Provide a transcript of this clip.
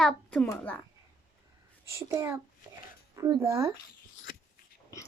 Yaptım olan. Şurada yap. Burada.